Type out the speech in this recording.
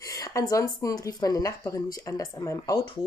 Ansonsten rief meine Nachbarin mich an, dass an meinem Auto